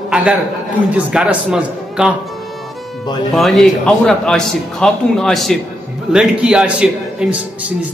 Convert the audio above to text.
اگر تُہنٛدِس گرس منٛز کانٛہہ بالغ عورت آسہِ، خاتوٗن آسہِ، لڑکی آسہِ، أمِس سٕنٛدِس۔